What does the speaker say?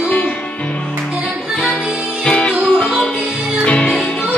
And gladly if the road.